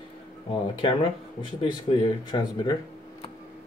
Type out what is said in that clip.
Camera, which is basically a transmitter.